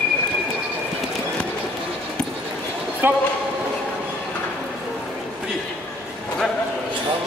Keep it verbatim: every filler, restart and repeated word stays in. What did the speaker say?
Стоп! Три. Да?